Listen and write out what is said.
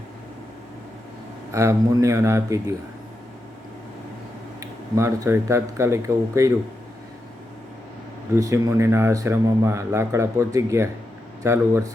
આ મુનિઓને આપી દો. માણસોએ તાત્કાલિક એવું કર્યું. ઋષિમુનિના આશ્રમોમાં લાકડા પહોંચી ગયા. ચાલુ વર્ષ.